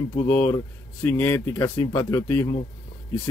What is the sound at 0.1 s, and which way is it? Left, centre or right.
Speech, left.